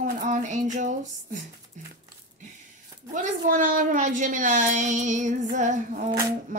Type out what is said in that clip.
Going on, angels? What is going on for my Geminis? Oh.